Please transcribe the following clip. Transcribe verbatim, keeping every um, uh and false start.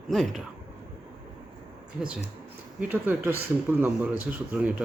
না এটা, ঠিক আছে? এটা তো একটা সিম্পল নাম্বার আছে, সুতরাং এটা।